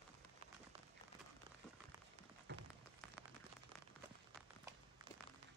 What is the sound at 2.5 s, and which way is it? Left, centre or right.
Rain on surface, right.